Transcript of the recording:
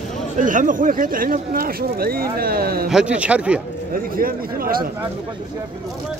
اللحم أخويا كيطيح لنا ب 12 40. هذه شحال فيها؟ هذيك فيها 210.